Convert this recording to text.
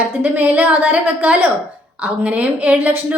മേലെ ആധാരം വെക്കാലോ. അങ്ങനെയും 7 ലക്ഷം രൂപ.